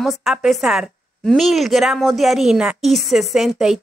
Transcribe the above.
Vamos a pesar 1000 gramos de harina y 63